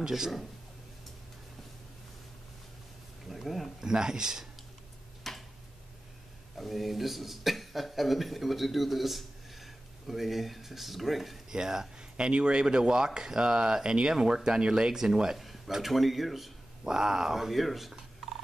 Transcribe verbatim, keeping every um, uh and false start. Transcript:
Just Sure. Like that. Nice. I mean, this is, I haven't been able to do this. I mean, this is great. Yeah. And you were able to walk, uh, and you haven't worked on your legs in what? About twenty years. Wow. Five years.